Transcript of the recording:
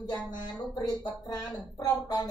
យ៉ាងណានោះ ព្រះរាជបុត្រានឹងប្រោសដល់